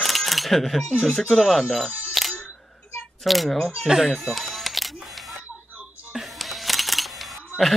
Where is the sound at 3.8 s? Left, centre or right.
Centre.